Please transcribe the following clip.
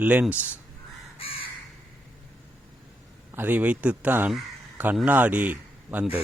Lens. அதை வைத்துத்தான் கண்ணாடி வந்தது.